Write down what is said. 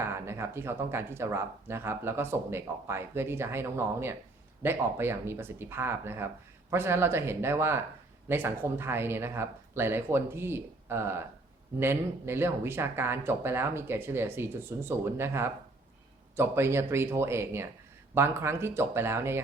การนะครับที่เขาต้องการที่จะรับนะครับแล้วก็ส่งเด็กออกไปเพื่อที่จะให้น้องๆเนี่ยได้ออกไปอย่างมีประสิทธิภาพนะครับ เพราะฉะนั้นเราจะเห็นได้ว่าในสังคมไทยเนี่ยนะครับหลายๆคนที่ เน้นในเรื่องของวิชาการจบไปแล้วมีเกรดเฉลี่ย 4.00 นะครับ จบปริญญาตรีโทเอกเนี่ยบางครั้งที่จบไปแล้วเนี่ย